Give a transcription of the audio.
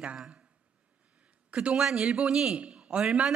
그동안 일본이 얼마나